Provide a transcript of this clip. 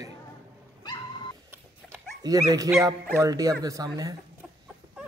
ये देखिए आप, क्वालिटी आपके सामने है।